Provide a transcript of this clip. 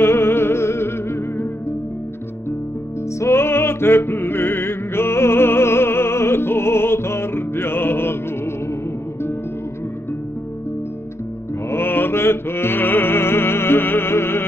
Să te plângă tot Ardealul, care te